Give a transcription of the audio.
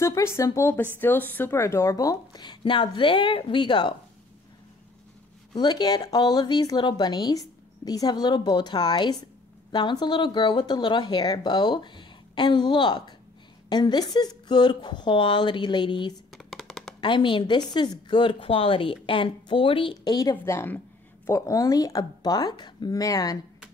Super simple, but still super adorable. Now there we go. Look at all of these little bunnies. These have little bow ties. That one's a little girl with the little hair bow. And look, and this is good quality, ladies. I mean, this is good quality. And 48 of them for only a buck? Man.